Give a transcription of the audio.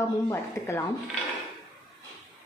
வறுத்துக்கலாம்.